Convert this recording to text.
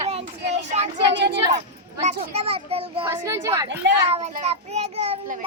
First నుంచి వాడు. ప్రియ గోవింద.